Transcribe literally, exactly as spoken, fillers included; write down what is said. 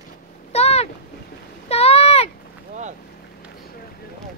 Dad! Dad! What?